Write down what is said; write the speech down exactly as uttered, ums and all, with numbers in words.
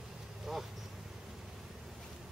Ah.